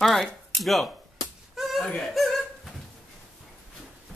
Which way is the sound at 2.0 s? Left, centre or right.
Centre.